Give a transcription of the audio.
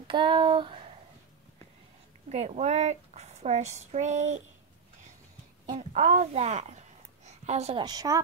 Go. Great work, first rate, and all that. I also got shop.